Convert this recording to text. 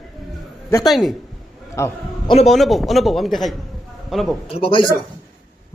দেখতায় নি? আও, অনো বও, অনো বও, অনো বও, আমি দেখাই। অনো বও। বাবা আইছো।